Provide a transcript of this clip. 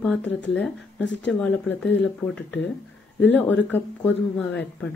பாத்திரத்தில் நசிச்ச வாழைப்பழத்தை இதில் போட்டுட்டு இதில் ஒரு கப் கோதுமை மாவை ஆட்.